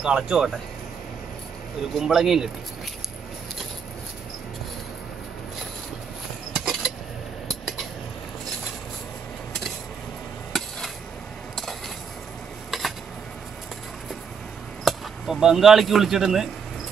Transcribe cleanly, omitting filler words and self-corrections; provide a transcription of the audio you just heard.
കളച്ചു പോട്ടെ. ഒരു കുമ്പളങ്ങയും കിട്ടി. അപ്പോൾ ബംഗാളിക്ക് വിളിച്ചിടുന്ന്.